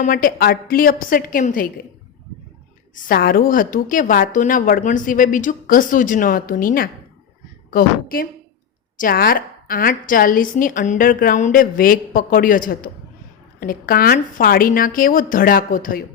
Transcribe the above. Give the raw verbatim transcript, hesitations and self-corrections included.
માટે આટલી અપસેટ કેમ થઈ ગઈ? સારું હતું કે વાતોના વળગણ સિવાય બીજું કશું જ ન હતું, નીના. કહું કેમ? ચાર આઠ ચાલીસની અંડરગ્રાઉન્ડે વેગ પકડ્યો જ હતો અને કાન ફાડી નાખે એવો ધડાકો થયો.